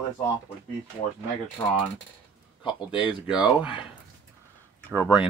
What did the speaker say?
This off with Beast Wars Megatron a couple days ago. We're bringing